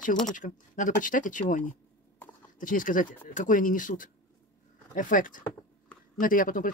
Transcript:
Ложечка. Надо почитать, от чего они. Точнее сказать, какой они несут эффект. Но это я потом прочитаю.